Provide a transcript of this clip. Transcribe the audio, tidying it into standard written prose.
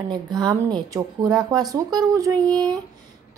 અને ગામને ચોખ્ખું રાખવા શું કરવું જોઈએ?